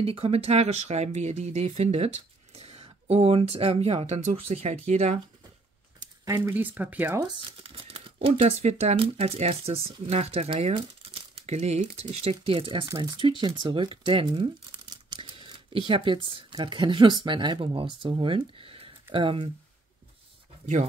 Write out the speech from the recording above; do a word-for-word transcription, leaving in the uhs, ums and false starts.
In die Kommentare schreiben, wie ihr die Idee findet. Und ähm, ja, dann sucht sich halt jeder ein Release-Papier aus. Und das wird dann als erstes nach der Reihe gelegt. Ich stecke die jetzt erstmal ins Tütchen zurück, denn ich habe jetzt gerade keine Lust, mein Album rauszuholen. Ähm, ja.